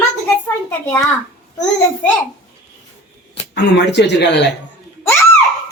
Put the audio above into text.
அம்மாக்கு ட்ரெஸ் வாங்கி தரலையா? புது ட்ரெஸ். அங்க மடிச்சு வச்சிருக்காங்களே.